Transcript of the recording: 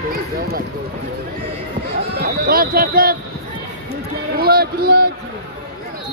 Drive, drive, drive. Get a leg, get a leg.